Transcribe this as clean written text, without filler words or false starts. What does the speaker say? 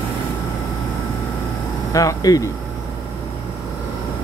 还有玉里。